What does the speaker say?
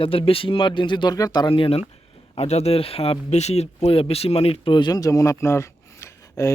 যাদের বেশি ইমার্জেন্সি দরকার তারা নিয়ে নেন। আর যাদের বেশি বেশি মানির প্রয়োজন, যেমন আপনার।